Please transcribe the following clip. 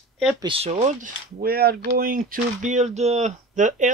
Episode, we are going to build the